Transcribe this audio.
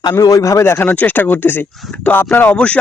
আমি ওইভাবে দেখানোর চেষ্টা করতেছি। তো আপনারা অবশ্যই।